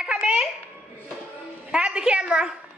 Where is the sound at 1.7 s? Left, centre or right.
Centre.